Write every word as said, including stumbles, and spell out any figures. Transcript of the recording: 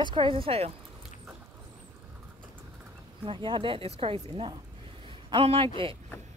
That's crazy as hell. Like, y'all, that is crazy. No, I don't like that.